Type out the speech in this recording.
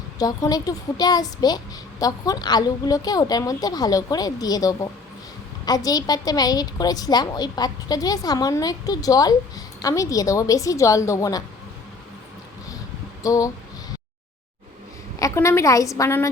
যখন একটু ফুটে আসবে তখন আলুগুলোকে ওটার মধ্যে ভালো করে দিয়ে দেবো। আর যেই পাত্রে ম্যারিনেট করেছিলাম ওই পাত্রটা ধুয়ে সামান্য একটু জল আমি দিয়ে দেবো, বেশি জল দেবো না। তো এখন আমি রাইস বানানোর।